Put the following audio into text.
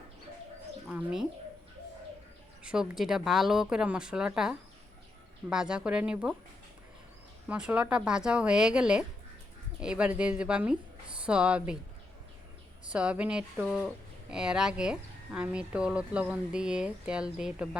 আমি সবজিটা ভালো করে মশলাটা ভাজা করে নিব। মশলাটা ভাজা হয়ে গেলে এবার দিয়ে দেবো আমি সয়াবিন। সয়াবিন একটু এর আগে আমি একটু হলুদ লবণ দিয়ে তেল দিয়ে একটু।